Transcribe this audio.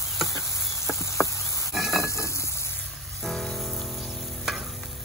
(no speech)